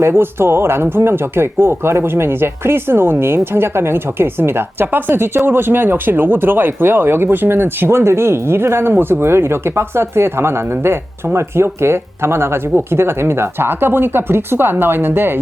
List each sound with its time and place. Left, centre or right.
0.0 s speech: right